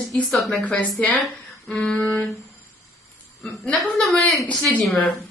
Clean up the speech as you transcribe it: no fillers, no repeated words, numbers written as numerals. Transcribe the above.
Istotne kwestie. Na pewno my śledzimy.